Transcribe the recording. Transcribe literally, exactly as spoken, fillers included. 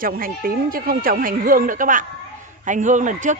Trồng hành tím chứ không trồng hành hương nữa các bạn. Hành hương lần trước.